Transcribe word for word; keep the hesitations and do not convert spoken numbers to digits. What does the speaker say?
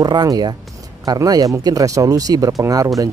Kurang ya, karena ya mungkin resolusi berpengaruh dan.